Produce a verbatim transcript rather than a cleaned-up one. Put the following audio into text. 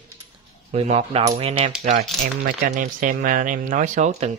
mười một đầu nha anh em. Rồi em cho anh em xem, em nói số từng.